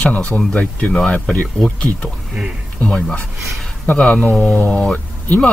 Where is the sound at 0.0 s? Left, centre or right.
Left.